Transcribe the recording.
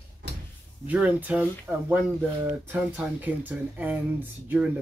During term, when the term time came to an end, during the